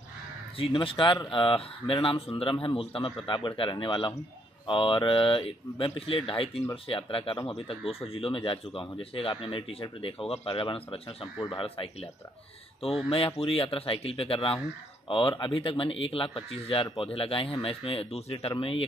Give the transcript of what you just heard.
जी नमस्कार, मेरा नाम सुंदरम है, मूलतः मैं प्रतापगढ़ का रहने वाला हूँ और मैं पिछले 2.5-3 वर्ष से यात्रा कर रहा हूँ। अभी तक 200 ज़िलों में जा चुका हूँ। जैसे आपने मेरे टी शर्ट पर देखा होगा, पर्यावरण संरक्षण संपूर्ण भारत साइकिल यात्रा। तो मैं यह पूरी यात्रा साइकिल पे कर रहा हूँ और अभी तक मैंने 1,25,000 पौधे लगाए हैं। मैं इसमें दूसरे टर्म में ये।